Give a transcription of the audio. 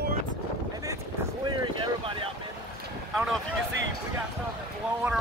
And it's clearing everybody out, man. I don't know if you can see, we got stuff blowing.